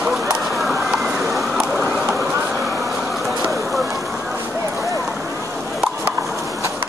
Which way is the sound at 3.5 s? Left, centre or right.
Centre.